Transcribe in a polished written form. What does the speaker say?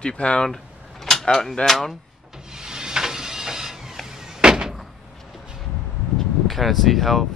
Pound out and down. Kind of see how